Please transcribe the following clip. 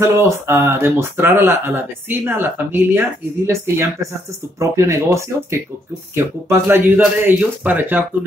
A demostrar a la vecina, a la familia, y diles que ya empezaste tu propio negocio, que ocupas la ayuda de ellos para echar tu